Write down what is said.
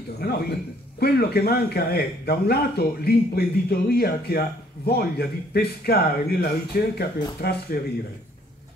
No, quello che manca è, da un lato, l'imprenditoria che ha voglia di pescare nella ricerca per trasferire.